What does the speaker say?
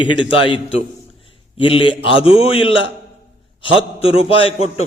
ಹಿಡಿತಾ ಇತ್ತು. ಇಲ್ಲಿ ಅದೂ ಇಲ್ಲ. 10 ರೂಪಾಯಿ ಕೊಟ್ಟು.